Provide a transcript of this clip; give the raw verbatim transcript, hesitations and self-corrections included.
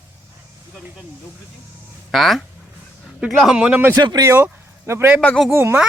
Ha? Reklamo naman sa pre, oh. Na pre, bago guma.